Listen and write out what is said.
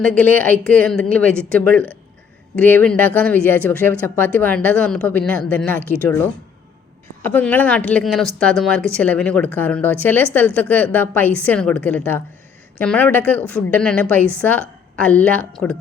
ഉണ്ടെങ്കിൽ അതിക്ക് എന്തെങ്കിലും വെജിറ്റബിൾ ഗ്രേവി ഉണ്ടാക്കാമെന്ന് വിചാരിച്ചു. പക്ഷേ ചപ്പാത്തി വേണ്ടാന്ന് പറഞ്ഞപ്പോൾ പിന്നെ ഇതന്നെ ആക്കിയിട്ടുള്ളൂ. അപ്പോൾ നിങ്ങളെ നാട്ടിലൊക്കെ ഇങ്ങനെ ഉസ്താദുമാർക്ക് ചിലവിന് കൊടുക്കാറുണ്ടോ? ചില സ്ഥലത്തൊക്കെ ഇതാ പൈസയാണ് കൊടുക്കൽ കേട്ടോ. നമ്മളവിടെയൊക്കെ ഫുഡ് തന്നെയാണ്, പൈസ അല്ല കൊടുക്കുക.